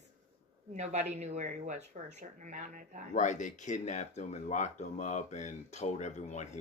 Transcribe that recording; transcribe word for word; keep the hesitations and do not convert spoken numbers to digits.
Nobody knew where he was for a certain amount of time. Right, they kidnapped him and locked him up and told everyone he